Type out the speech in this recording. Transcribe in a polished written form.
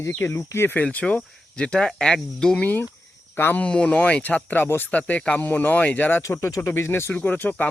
নিজেকে লুকিয়ে ফেলছো, যেটা একদমই কাম্য নয়, ছাত্রাবস্থাতে কাম্য নয়। যারা ছোট ছোট বিজনেস শুরু করেছো,